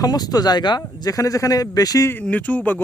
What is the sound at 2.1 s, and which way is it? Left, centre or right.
Speech, left.